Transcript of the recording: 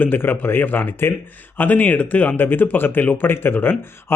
விழுந்து கிடப்பதை அவதானித்தேன். அதனை எடுத்து அந்த விதுப்பகத்தில் ஒப்படைத்ததுடன்.